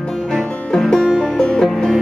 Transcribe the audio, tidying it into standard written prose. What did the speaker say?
(no speech)